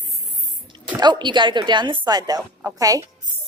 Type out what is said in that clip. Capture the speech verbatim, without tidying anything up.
Oh, you gotta go down the slide though, okay?